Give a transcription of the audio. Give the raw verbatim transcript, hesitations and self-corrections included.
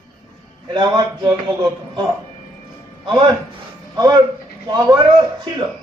এটা আমার জন্মগত। আমার আমার বাবারও ছিল।